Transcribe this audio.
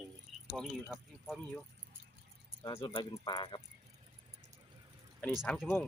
พอมีอยู่ครับ พอมีอยู่ แต่ส่วนหลายเป็นปลาครับ อันนี้ 3 ชั่วโมง